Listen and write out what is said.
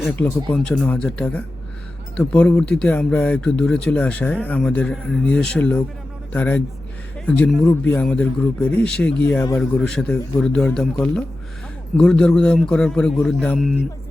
1,55,000 টাকা। তো পরবর্তীতে আমরা একটু দূরে চলে আসায় আমাদের নিজস্ব লোক, তারা একজন মুরব্বী আমাদের গ্রুপেরই, সে গিয়ে আবার গরুর সাথে গরুর দরদাম করলো। গরুর দরদাম করার পরে গরুর দাম